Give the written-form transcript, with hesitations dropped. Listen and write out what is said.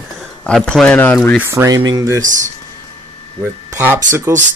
I plan on reframing this with popsicle